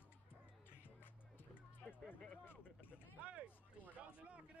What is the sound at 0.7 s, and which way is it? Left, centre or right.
Music, left.